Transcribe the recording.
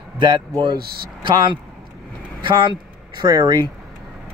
That was contrary.